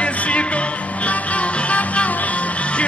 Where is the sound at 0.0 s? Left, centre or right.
Left.